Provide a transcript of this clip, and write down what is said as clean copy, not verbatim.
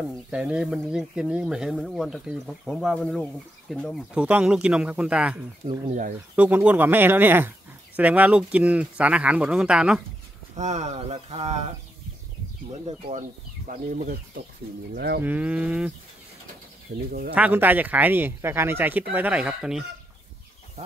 แต่นี่มันยิ่งกินยิ่งไม่เห็นมันอ้วนสักทีผมว่ามันลูกมันกินนม ถูกต้องลูกกินนมครับคุณตา ลูกมันใหญ่ ลูกมันอ้วนกว่าแม่แล้วเนี่ย แสดงว่าลูกกินสารอาหารหมดแล้วคุณตาเนาะ ถ้าราคาเหมือนแต่ก่อนป่านนี้มันก็ตก40,000แล้ว อืม ทีนี้ก็ ถ้าคุณตาจะขายนี่ ราคาในใจคิดไว้เท่าไหร่ครับตัวนี้